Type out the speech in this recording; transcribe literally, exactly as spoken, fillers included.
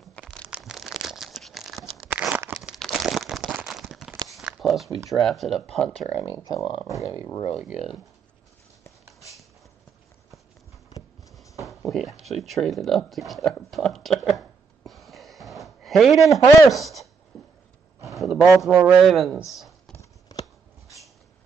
Plus, we drafted a punter. I mean, come on. We're gonna be really good. We actually traded up to get our punter. Hayden Hurst for the Baltimore Ravens.